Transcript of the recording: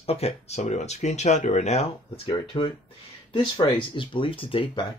Okay, somebody wants screenshot or now. Let's get right to it. This phrase is believed to date back